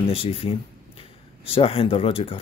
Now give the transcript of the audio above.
شايفين شاحن دراجة.